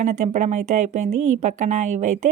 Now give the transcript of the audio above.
తెంపడం అయితే అయిపోయింది. ఈ పక్కన ఇవైతే.